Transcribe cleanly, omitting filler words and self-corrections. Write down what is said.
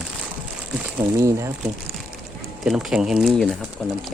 น้ำแข็งมีนะครับนี่ แต่น้ำแข็งยังมีอยู่นะครับก่อนน้ำแข็ง